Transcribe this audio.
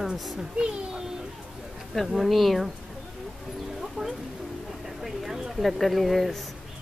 La armonía, la calidez.